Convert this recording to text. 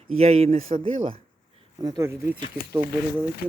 Я її не садила. Вона теж, дивіться, які стовбури великі.